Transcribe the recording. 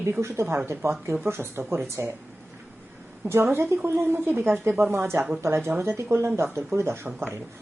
বিকশিত ভারতের পথকেও প্রশস্ত করেছে। জনজাতি কল্যাণমন্ত্রী বিকাশ দেববর্মা আজ আগরতলায় জনজাতি কল্যাণ দপ্তর পরিদর্শন করেন।